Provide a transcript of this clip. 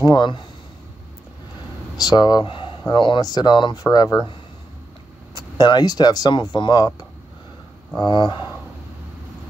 One. So I don't want to sit on them forever. And I used to have some of them up.